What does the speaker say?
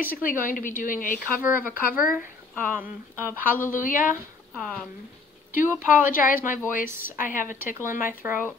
Basically going to be doing a cover of a cover of Hallelujah. Do apologize my voice. I have a tickle in my throat.